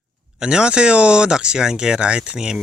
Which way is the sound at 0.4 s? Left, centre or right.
Centre.